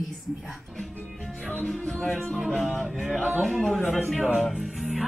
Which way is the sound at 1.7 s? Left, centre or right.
Centre.